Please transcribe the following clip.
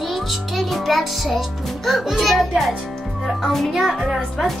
3, 4, 5, 6. У тебя 5, а у меня раз, два,